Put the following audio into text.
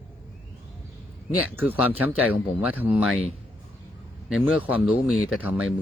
เนี่ยคือความช้ำใจของผมว่าทำไม ในเมื่อความรู้มีแต่ทำไม